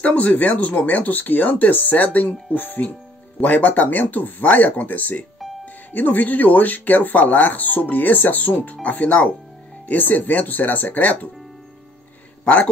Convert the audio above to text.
Estamos vivendo os momentos que antecedem o fim. O arrebatamento vai acontecer. E no vídeo de hoje quero falar sobre esse assunto. Afinal, esse evento será secreto? Para